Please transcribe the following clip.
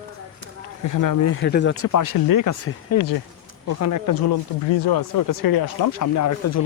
এখানে আমি হেঁটে যাচ্ছি, পাশে লেক আছে, এই যে ওখানে একটা ঝুলন্ত ব্রিজও আছে, ওটা ছেড়ে আসলাম। সামনে আরেকটা ঝুলন্ত।